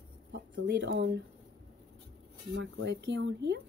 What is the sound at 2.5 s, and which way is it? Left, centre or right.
Speech, right.